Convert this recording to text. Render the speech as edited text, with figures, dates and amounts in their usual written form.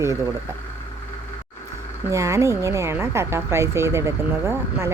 ചെയ്ത് കൊടുക്കാം. ഞാൻ ഇങ്ങനെയാണ് കക്ക ഫ്രൈ ചെയ്തെടുക്കുന്നത്. നല്ല